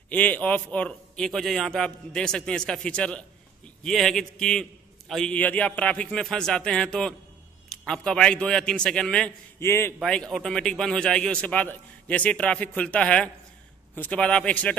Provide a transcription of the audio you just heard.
ए of और ए को जो यहाँ पे आप देख सकते हैं, इसका फीचर ये है कि यदि आप ट्रैफिक में फंस जाते हैं तो आपका बाइक 2 या 3 सेकंड में ये बाइक ऑटोमेटिक बंद हो जाएगी। उसके बाद जैसे ही ट्रैफिक खुलता है उसके बाद आप एक्सीलेटर।